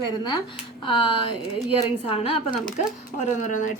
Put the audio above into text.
വരുന്ന ഇയറിങ്സ് ആണ്. അപ്പോൾ നമുക്ക് ഓരോന്നോരോന്നായിട്ട്.